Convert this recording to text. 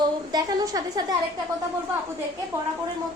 দেখানোর সাথে সাথে আরেকটা কথা বলবো আপুদেরকে, বরাবরের মতো।